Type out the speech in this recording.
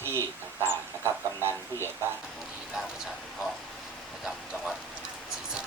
ที่ต่างๆนะครับกำนันผู้ใหญ่บ้านที่ราชประชานุเคราะห์ประจำจังหวัดศรีสะ